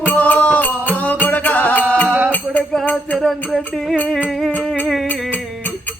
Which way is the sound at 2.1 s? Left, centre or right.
Right.